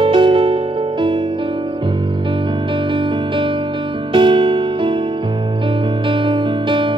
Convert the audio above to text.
(no speech)